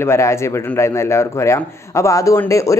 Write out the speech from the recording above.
പരാജയപ്പെട്ടിട്ടുണ്ടായിരുന്നു, എല്ലാവർക്കും അറിയാം. അപ്പോൾ അതുകൊണ്ട് ഒരു